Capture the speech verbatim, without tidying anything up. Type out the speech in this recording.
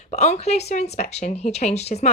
But on closer inspection, he changed his mind.